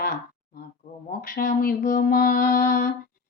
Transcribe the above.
మాకు మోక్షమివ్వుమా.